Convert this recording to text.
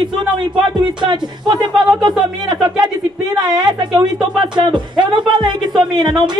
Isso não importa o instante. Você falou que eu sou mina, só que a disciplina é essa que eu estou passando. Eu não falei que sou mina, não me